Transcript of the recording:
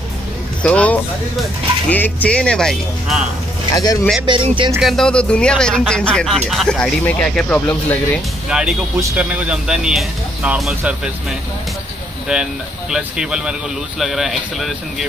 तो ये एक चेन है भाई। हाँ। अगर मैं बेरिंग चेंज करता हूँ तो दुनिया बेरिंग चेंज करती है। गाड़ी में क्या क्या प्रॉब्लम्स लग रहे हैं? गाड़ी को पुश करने को जमता नहीं है नॉर्मल सरफेस में। Then clutch cable मेरे को लूज लग रहा है, एक्सेलरेशन।